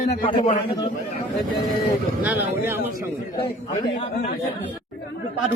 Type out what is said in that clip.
না না, উনি আমার সঙ্গে।